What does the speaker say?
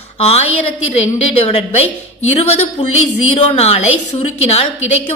1002 divided by 20.04 சுருக்கினால் கிடைக்கும்.